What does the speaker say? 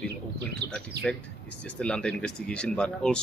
Been open to that effect. It's still under investigation, but also.